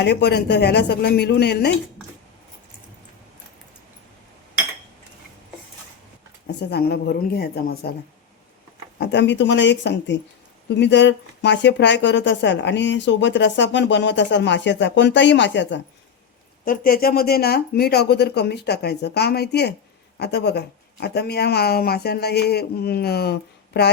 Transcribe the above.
आलेपर्यंत ह्याला सगळं मिळून येईल नाही. असं चांगला भरून घ्यायचा मसाला. आता मी तुम्हाला एक सांगते, तुम्ही जर मासे फ्राय करत असाल आणि सोबत रस्सा पण बनवत असाल माशाचा, कोणताही माशाचा, तर त्याच्यामध्ये ना मीठ अगोदर कमीच टाकायचं. का माहिती आहे? आता बघा, आता मी या माशांना हे फ्राय.